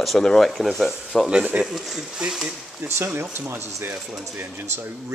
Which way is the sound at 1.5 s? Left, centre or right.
Right.